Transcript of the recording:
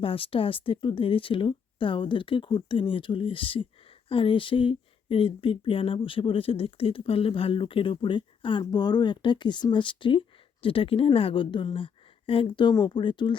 বাসটা আসতে একটু দেরি ছিল, তা ওদেরকে ঘুরতে নিয়ে চলে এসেছি। আর এসেই ঋত্বিক বিয়ানা বসে পড়েছে, দেখতেই তো পারলে ভাল্লুকের ওপরে। আর বড় একটা ক্রিসমাস ট্রি, যেটা কিনা নাগরদোলনা, একদম ওপরে তুলতে।